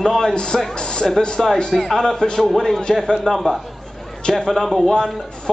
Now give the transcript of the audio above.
96 at this stage, the unofficial winning Jaffa number. Jaffa number 1.